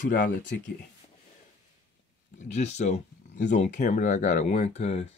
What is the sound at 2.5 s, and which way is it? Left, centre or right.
Speech, left.